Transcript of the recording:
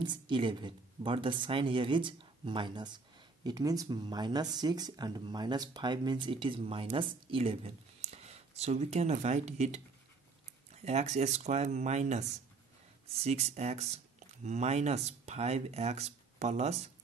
11, but the sign here is minus. It means minus 6 and minus 5 means it is minus 11. So we can write it x square minus 6x minus 5x plus.